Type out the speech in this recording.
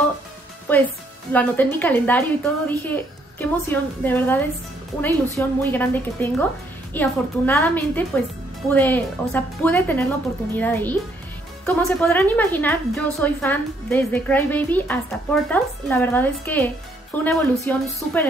Pues lo anoté en mi calendario y todo, dije, qué emoción, de verdad es una ilusión muy grande que tengo y afortunadamente pues pude tener la oportunidad de ir. Como se podrán imaginar, yo soy fan desde Cry Baby hasta Portals. La verdad es que fue una evolución súper